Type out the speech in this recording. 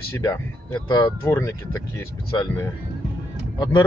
Себя. Это дворники такие специальные.